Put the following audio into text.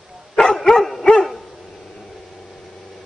(no speech)